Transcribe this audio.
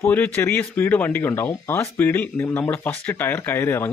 അപ്പോൾ ഒരു ചെറിയ സ്പീഡ് വണ്ടിക്കുണ്ടാവും. ആ സ്പീഡിൽ നമ്മുടെ ഫസ്റ്റ് ടയർ കയറി ഇറങ്ങും.